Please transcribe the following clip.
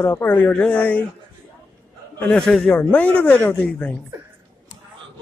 Up earlier today, and this is your main event of the evening.